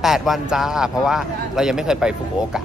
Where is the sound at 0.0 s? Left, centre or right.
Centre.